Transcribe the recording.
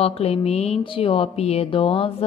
Ó clemente, ó piedosa,